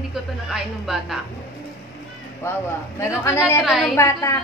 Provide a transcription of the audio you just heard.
Hindi ko to nakain nung bata ako. Wow. Meron ka na nito ng bata.